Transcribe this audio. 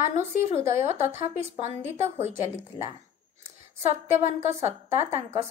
ମାନୁଷୀ ହୃଦୟ ତଥାପି ସ୍ପନ୍ଦିତ ହୋଇ ଚାଲିଥିଲା। ସତ୍ୟବାନଙ୍କ ସତ୍ତା ତାଙ୍କ।